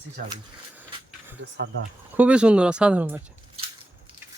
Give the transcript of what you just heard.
চাবি এটা সাদা। খুবই সুন্দর, অসাধারণ লাগছে।